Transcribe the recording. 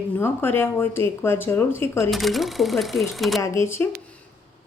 ન કર્યા હોય તો એકવાર જરૂરથી કરી જોજો, ખૂબ જ ટેસ્ટી લાગે છે.